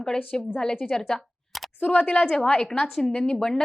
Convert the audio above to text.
Shift झाल्याची चर्चा. सुरुवातीला जेव्हा एकनाथ शिंदेंनी बंड